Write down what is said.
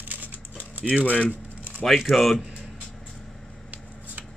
You win. White code.